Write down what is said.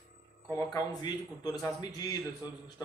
Colocar um vídeo com todas as medidas, todos os